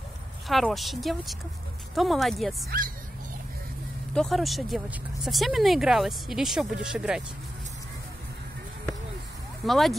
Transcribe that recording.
Хорошая девочка. То молодец. То хорошая девочка. Со всеми наигралась или еще будешь играть? Молодец.